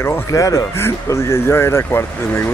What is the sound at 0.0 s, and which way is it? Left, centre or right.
Speech, left.